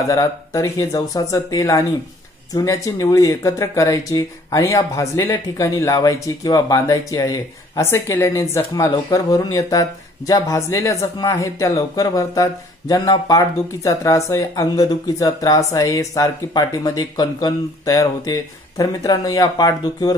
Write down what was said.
आजारात तर हे जवसाचं तेल आणि चुन्याची निवळी एकत्र करायची आणि या भाजलेल्या ठिकाणी लावायची किंवा बांधायची आहे. असे केल्याने जखमा लवकर भरून येतात. ज्या भाजलेल्या जखमा आहेत त्या लवकर भरतात. ज्यांना पाठदुखीचा त्रास आहे, अंगदुखीचा त्रास आहे, सारखी पाठीमध्ये कणकण तयार होते, तर मित्रांनो या पाठदुखीवर.